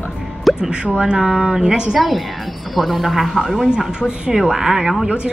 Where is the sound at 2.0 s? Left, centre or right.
Centre.